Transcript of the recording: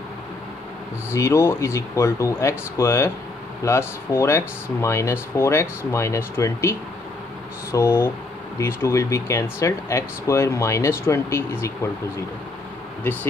0 is equal to x square plus 4x minus 4x minus 20. So these two will be cancelled. X square minus 20 is equal to 0. This